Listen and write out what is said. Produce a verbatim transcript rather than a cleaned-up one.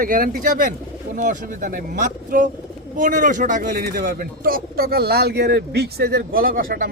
Guarantee চাবেন, কোনো অসুবিধা নেই, মাত্র পনেরোশো টাকা হলে নিতে পারবেন টকটকা লাল গিয়ারের বিগ সাইজের গলা কষাটা।